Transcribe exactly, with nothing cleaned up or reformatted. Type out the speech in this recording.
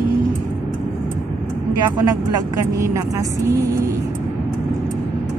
Hindi ako nag-vlog kanina kasi.